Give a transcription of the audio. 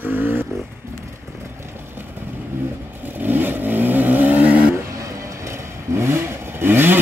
(no speech)